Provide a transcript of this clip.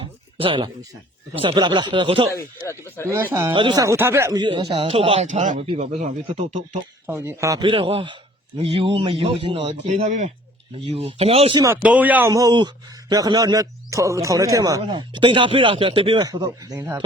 ပိုက်ဆံလား။ ပိုက်ဆံ ပေးလား ပေးလား။ ကိုထုတ်။ သူပိုက်ဆံကို ထားပြ။ ထုတ်ပါ။ ထားပြပါ ပိုက်ဆံ ထုတ် ထုတ် ထုတ် ထုတ်။ ဟာ ပေးတယ်ကွာ။ မယူ မယူ ကျွန်တော် တင်ထားပေးမယ်။ မယူ။ ခင်ဗျားတို့ဆီမှာ 300 မဟုတ်ဘူး။ ခင်ဗျား ထောင်ထဲထည့်မှာ။ တင်ထားပေးတာ ပြန်တင်ပေးမယ်။ ထုတ် တင်ထား။